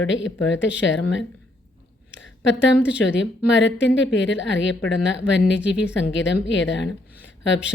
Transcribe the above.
ഇപ്പോഴത്തെ ചെയർമാൻ. 10-ാമത്തെ ചോദ്യം, മരത്തിന്റെ പേരിൽ അറിയപ്പെടുന്ന വന്യജീവി സങ്കേതം ഏതാണ്? ഓപ്ഷൻ.